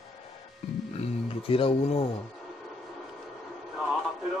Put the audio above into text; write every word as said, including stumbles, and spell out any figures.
mm, lo quiera uno. No, però.